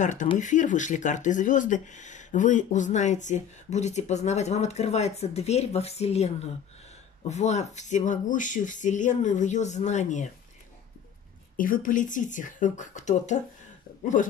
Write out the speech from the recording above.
Картам эфир, вышли карты звезды. Вы узнаете, будете познавать, вам открывается дверь во Вселенную, во всемогущую Вселенную, в ее знания. И вы полетите, кто-то, может.